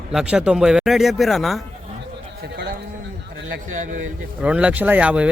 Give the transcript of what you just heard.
1,90,000 rate చెప్పిరానా? చెప్పడం 2,50,000. 2,50,000.